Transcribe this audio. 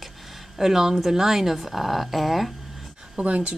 Along the line of air. We're going to